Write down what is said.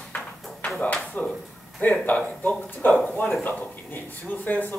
プラスベータ、どっちかが壊れた時に修正する。